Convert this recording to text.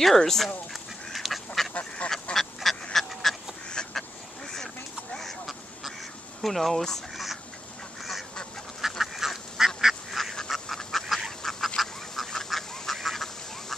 Yours. No. Where's the mate for that one? Who knows?